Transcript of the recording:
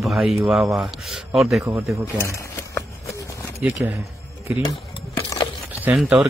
भाई वाह वाह। और देखो क्या है, ये क्या है? क्रीम सेंट और।